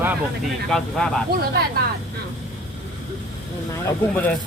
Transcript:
5บวก4 95 บาท กุ้งเหลือ8 บาท เอากุ้งไปเลย